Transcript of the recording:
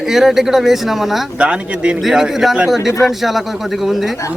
ఏ రేటుకి కూడా వేసినామన్నా. దానికి దీనికి దానికి డిఫరెన్స్ చాలా కొద్దిగా ఉంది.